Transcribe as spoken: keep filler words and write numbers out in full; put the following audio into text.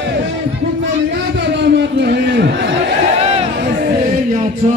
कुंदन यादव अमर रहे। याचा।